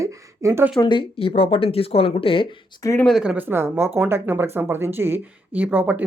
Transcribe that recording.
Interest ఉండి ఈ ప్రాపర్టీని తీసుకోవాలనుకుంటే స్క్రీన్ మీద కనిపిస్తున్న మా కాంటాక్ట్ నెంబర్కి సంప్రదించి ఈ ప్రాపర్టీ.